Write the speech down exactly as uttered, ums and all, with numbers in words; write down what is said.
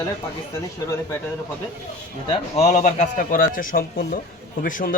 পাকিস্তানি শেরওয়ানি প্যাটার্নের হবে, যেটা অল ওভার কাজটা করা আছে সম্পূর্ণ খুবই সুন্দর।